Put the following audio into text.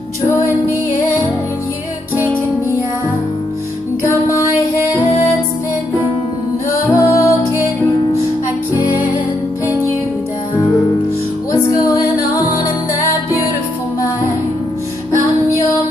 Drawing me in and you kicking me out. Got my head spinning, no kidding. I can't pin you down. What's going on in that beautiful mind? I'm your